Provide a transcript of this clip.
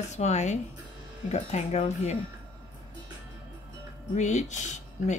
That's why you got tangle here, which